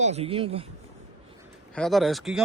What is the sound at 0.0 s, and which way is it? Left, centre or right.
Speech, centre.